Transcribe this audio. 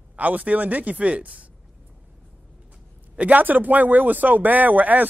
I was stealing Dickie Fits. It got to the point where it was so bad where as